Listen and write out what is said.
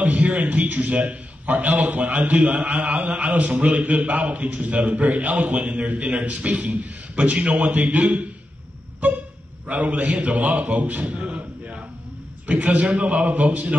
Hearing teachers that are eloquent. I do. I know some really good Bible teachers that are very eloquent in their speaking. But you know what they do? Boop, right over the heads of a lot of folks. Yeah. Because there's a lot of folks that